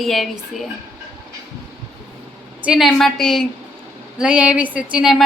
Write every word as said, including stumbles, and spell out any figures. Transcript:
આવી છે. ચિનાઈ માટી લઈ આવી છે. ચિનાઈ.